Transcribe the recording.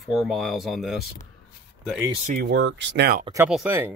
Miles on this. The AC works. Now, a couple things.